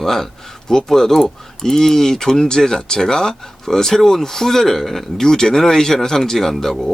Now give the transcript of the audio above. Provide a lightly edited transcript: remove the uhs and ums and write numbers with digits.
무엇보다도 이 존재 자체가 새로운 후세를, new generation을 상징한다고.